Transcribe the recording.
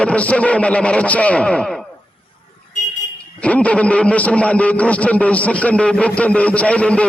പുസ്തകവുമല്ല, മറിച്ച് ഹിന്ദുവിന്റെയും മുസൽമാന്റെയും ക്രിസ്ത്യന്റെയും സിഖിന്റെയും ബുദ്ധന്റെയും ജൈനന്റെയും.